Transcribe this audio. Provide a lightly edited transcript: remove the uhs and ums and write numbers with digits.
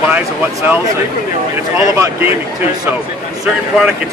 Buys and what sells, and it's all about gaming too. So certain product gets